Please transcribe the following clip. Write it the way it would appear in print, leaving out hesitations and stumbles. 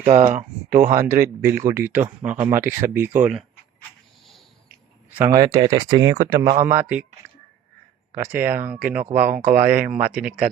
Ka 200 bill ko dito, mga kamatik, sa Bicol. Sa ngayon, tetestingin ko ito, mga kamatik, kasi ang kinukuha kong kawayan yung matinik.